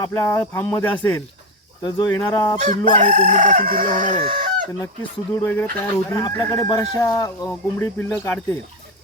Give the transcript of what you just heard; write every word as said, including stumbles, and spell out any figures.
आपल्या फार्ममध्ये असेल तर जो येणारा पिल्लू आहे, कोंबडीपासून पिल्लं होणार आहे, तर नक्कीच सुदृढ वगैरे तयार होतील. आपल्याकडे बऱ्याचशा अ, कोंबडी पिल्लं काढते.